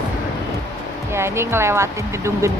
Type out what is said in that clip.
Ya, ini ngelewatin gedung-gedung.